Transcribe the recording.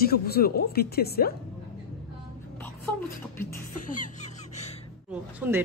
네가 무슨 BTS야? 박수 한번 쳤다 BTS. 손 내려.